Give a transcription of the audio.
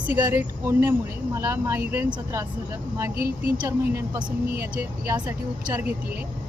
Cigarette ओढण्यामुळे मला मायग्रेनचा त्रास झाला. मागील 3-4 महिन्यांपासून मी यासाठी उपचार घेते आहे.